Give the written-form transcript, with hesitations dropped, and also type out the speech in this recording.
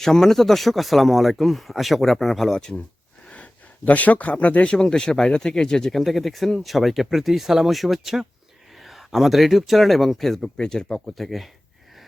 সম্মানিত দর্শক, আসসালামু আলাইকুম। আশা করি আপনারা ভালো আছেন। দর্শক, আপনার দেশ এবং দেশের বাইরে থেকে যে যেখান থেকে দেখছেন সবাইকে প্রীতি, সালাম ও শুভেচ্ছা আমাদের ইউটিউব চ্যানেল এবং ফেসবুক পেজের পক্ষ থেকে।